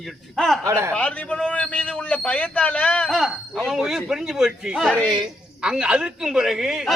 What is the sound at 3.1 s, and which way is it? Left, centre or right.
Speech, centre.